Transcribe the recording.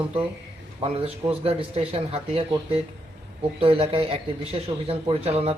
Bangladesh coast guard station Hatiya কর্তৃক উক্ত এলাকায় একটি বিশেষ অভিযান পরিচালনা।